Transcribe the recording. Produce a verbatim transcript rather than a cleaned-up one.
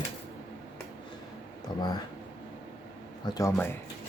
ต่อมา เอาจอใหม่